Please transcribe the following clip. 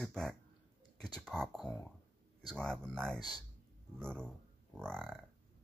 Sit back, get your popcorn. It's going to have a nice little ride.